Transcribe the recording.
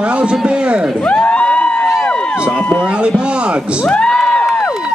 Allison Baird. Sophomore Allie Boggs.